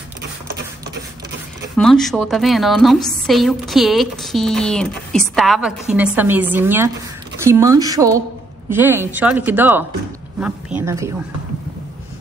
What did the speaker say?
Manchou, tá vendo? Eu não sei o que que estava aqui nessa mesinha que manchou. Gente, olha que dó. Uma pena, viu?